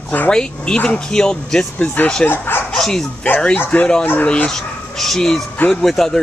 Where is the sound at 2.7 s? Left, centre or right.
Centre.